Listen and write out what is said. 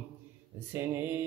Seni.